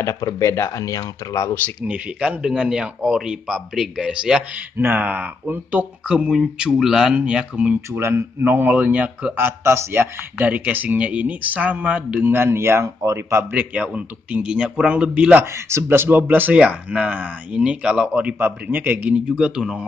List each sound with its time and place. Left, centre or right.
0.0 s speech: left
1.8 s speech: centre
4.6 s speech: right
7.9 s speech: right
9.4 s a man's voice: right
10.4 s speech: right
12.3 s a man's voice: right
13.5 s speech: right
15.4 s a man's voice: right
16.5 s speech: centre